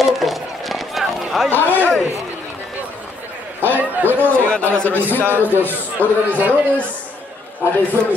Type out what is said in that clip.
A ver. Bueno, a la petición de nuestros organizadores, atención.